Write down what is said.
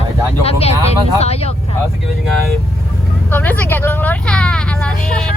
อาจารย์ยกลงน้ำบ้างครับ ซอหยกค่ะ รู้สึกเป็นยังไง ผมรู้สึกอยากลงรถค่ะอะไรเล่น